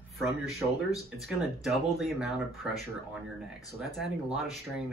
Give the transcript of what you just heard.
From your shoulders, it's gonna double the amount of pressure on your neck. So that's adding a lot of strain.